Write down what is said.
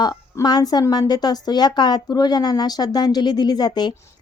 मान सन्मान देत असतो. या काळात पूर्वजांना श्रद्धांजली दिली जाते.